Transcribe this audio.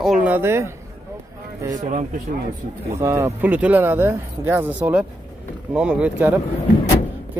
Olinadi. So'ram qo'shilgan. Ha, puli to'lanadi, gazni solib, nomiga o'tkazib.